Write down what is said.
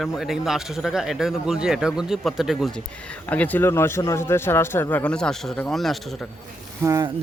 এটা কিন্তু 800 টাকা। এটা কিন্তু গুলজি, এটাও গুলজি, প্রত্যেকটাই গুলজি। আগে ছিল 900, 900 থেকে 850, এখন হচ্ছে 800 টাকা, অনলি 800 টাকা। হ্যাঁ।